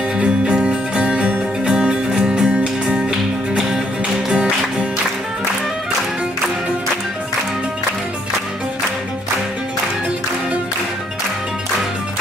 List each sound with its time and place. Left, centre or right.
0.2 s music: right